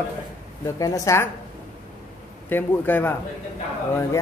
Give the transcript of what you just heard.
Được cái nó sáng, thêm bụi cây vào rồi vẽ.